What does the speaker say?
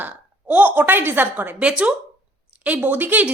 ও ওটাই ডিজার্ভ করে। বেচু এই বৌদিকেই।